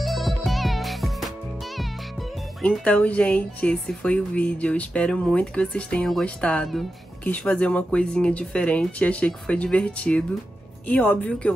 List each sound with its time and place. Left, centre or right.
0.0 s music: centre
1.8 s speech: centre